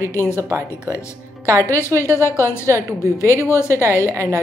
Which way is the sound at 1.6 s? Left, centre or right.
Left.